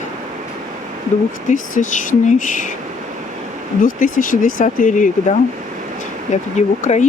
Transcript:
2000 2010 рік, да? Я тоді в Україні.